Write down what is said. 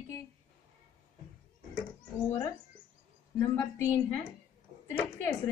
के। और नंबर 3 है तृतीय।